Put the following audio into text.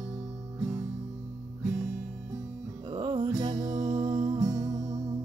Oh, devil.